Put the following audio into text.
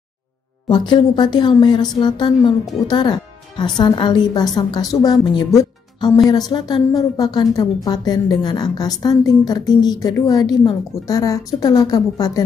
Wakil Bupati Halmahera Selatan, Maluku Utara, Hasan Ali Bassam Kasuba menyebut Halmahera Selatan merupakan kabupaten dengan angka stunting tertinggi kedua di Maluku Utara setelah Kabupaten